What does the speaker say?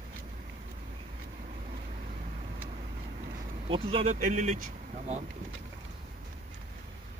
30 adet 50'lik. Tamam.